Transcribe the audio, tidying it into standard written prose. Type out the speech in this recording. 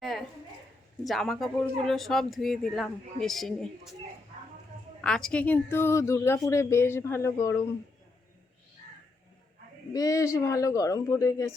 হ্যাঁ, জামা কাপড়গুলো সব ধুয়ে দিলাম মেশিনে। আজকে কিন্তু দুর্গাপুরে বেশ ভালো গরম, বেশ ভালো গরম পড়ে গেছে।